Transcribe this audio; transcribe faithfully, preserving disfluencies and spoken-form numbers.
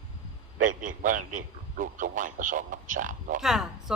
ได้เลขมาเลขลูกสมไม้ก็สองกับสามเนาะ ค่ะ